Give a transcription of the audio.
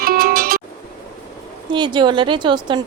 ఈ జ్యువెలరీ చూస్తుంటే.